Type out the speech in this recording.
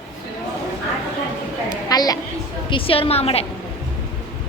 അല്ല, കിഷോർ മാമടെ.